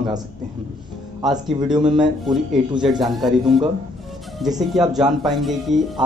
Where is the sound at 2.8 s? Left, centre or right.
Centre.